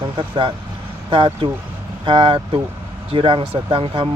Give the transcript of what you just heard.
saṅghassa. Ṭhātu ciraṃ sataṃ dhammo,